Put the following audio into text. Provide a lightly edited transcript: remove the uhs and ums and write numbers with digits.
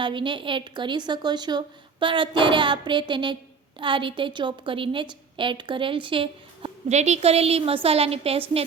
બનાવીને એડ કરી શકો છો, પણ અત્યારે આપણે તેને આ રીતે ચોપ કરીને જ એડ કરેલ છે. રેડી કરેલી મસાલાની પેસ્ટને.